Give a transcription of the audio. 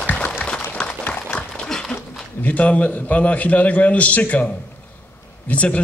Witam pana Hilarego Januszczyka, wiceprezydenta.